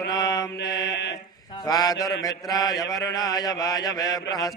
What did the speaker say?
नाम्ने स्वादुर्मित्राय वरुणाय Vayve.